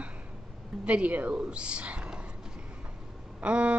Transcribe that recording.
Videos.